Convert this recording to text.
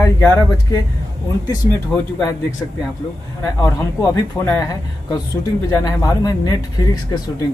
11:29 हो चुका है, देख सकते हैं आप लोग। और हमको अभी फोन आया है, कल शूटिंग पे जाना है, मालूम है नेटफ्लिक्स के शूटिंग।